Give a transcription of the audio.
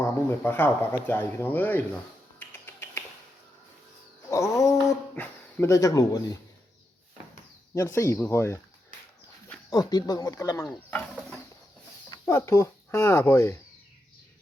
มาเบิ่งแม่ปลาขาวปลากระจายพี่น้องเอ้ยพี่น้อง โอ้ ไม่ได้จักหลูอันนี้ ยัดสี่เพิ่นคอย โอ้ ติดเบิ่งหมดกะละมัง ว่าทั่วห้าพ่อย